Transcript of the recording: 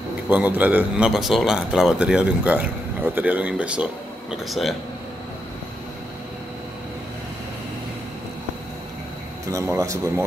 Aquí puedo encontrar desde una pasola hasta la batería de un carro, la batería de un inversor, lo que sea. Tenemos la Supermoto.